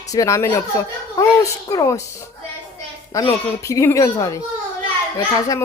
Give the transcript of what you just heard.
집에 라면이 없어. 아우, 시끄러워. 씨. 라면 없어서 비빔면 사리. 이거 다시 한번.